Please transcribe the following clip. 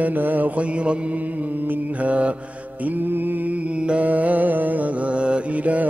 لنا خيرا منها. إنا إلى.